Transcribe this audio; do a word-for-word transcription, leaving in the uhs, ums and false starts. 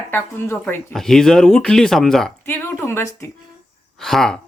टाकून झोपायची. ही जर उठली समजा, ती बी उठून बसती. हा.